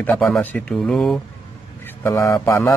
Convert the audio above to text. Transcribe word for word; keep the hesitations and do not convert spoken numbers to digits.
Kita panasi dulu. Setelah panas.